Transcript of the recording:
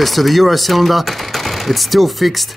To the Eurocylinder, it's still fixed.